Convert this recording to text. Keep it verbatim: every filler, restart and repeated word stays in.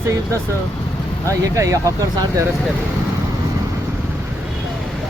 येईल तसं. हा, हे काय हॉकर्स अर्ध्या रस्त्यात.